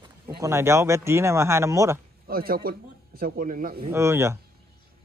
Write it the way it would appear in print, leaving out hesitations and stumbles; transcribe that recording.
Con này đéo bé tí này mà 251 à? Sao con này nặng thế? Ừ nhỉ.